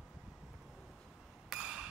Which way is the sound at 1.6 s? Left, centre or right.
Centre.